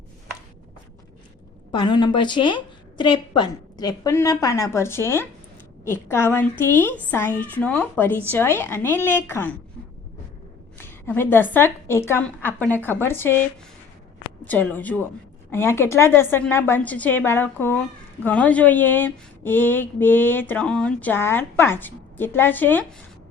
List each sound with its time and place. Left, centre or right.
1.7 s a woman's voice: centre
10.8 s a woman's voice: centre
14.4 s a woman's voice: centre